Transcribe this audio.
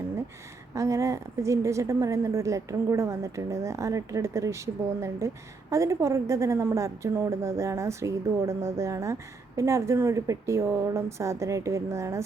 അങ്ങനെ അപ്പോൾ ജിൻഡോ ചേട്ടൻ പറയുന്നുണ്ട് ഒരു ലെറ്ററും കൂടെ വന്നിട്ടുണ്ടെന്ന്. ആ ലെറ്റർ എടുത്ത് ഋഷി പോകുന്നുണ്ട്. അതിന്റെ പുറകെ തന്നെ നമ്മുടെ അർജുൻ ഓടുന്നത് കാണാം, ശ്രീതു ഓടുന്നത് കാണാം. പിന്നെ അർജുൻ ഒരു പെട്ടിയോളം സാധനമായിട്ട് വരുന്നതാണ്.